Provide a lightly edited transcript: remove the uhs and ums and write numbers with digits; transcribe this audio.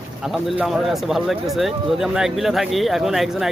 আলহামদুলিল্লাহ, আমার কাছে ভালো লাগতেছে। যদি আমরা এক বিলে থাকি, এখন একজন।